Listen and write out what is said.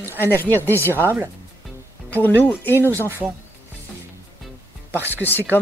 Un avenir désirable pour nous et nos enfants. Parce que c'est quand